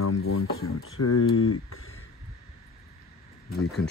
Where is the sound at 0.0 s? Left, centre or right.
Left.